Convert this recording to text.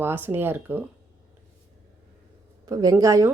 வாசனையாக இருக்கும். இப்போ வெங்காயம்.